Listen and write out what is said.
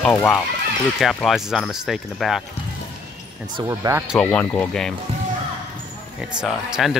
Oh, wow. Blue capitalizes on a mistake in the back. And so we're back to a one-goal game. It's 10 to